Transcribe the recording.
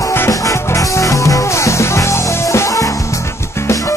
(no speech)